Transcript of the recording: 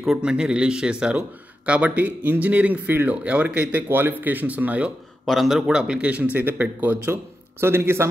రిక్రూట్మెంట్ని release చేశారు. కాబట్టి engineering ఫీల్డ్లో ఎవరికైతే క్వాలిఫికేషన్స్ ఉన్నాయో వారందరూ కూడా అప్లికేషన్స్ అయితే పెట్టుకోవచ్చు. సో దీనికి